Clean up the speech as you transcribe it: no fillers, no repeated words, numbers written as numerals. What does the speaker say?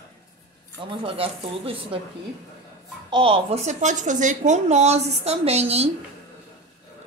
Vamos jogar tudo isso daqui. Ó, você pode fazer com nozes também, hein?